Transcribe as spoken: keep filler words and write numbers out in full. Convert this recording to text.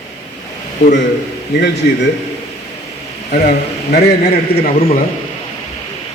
ஒரு நிகழ்ச்சி இது. அதில் நிறைய நேரம் எடுத்துக்க நான் விரும்பலை.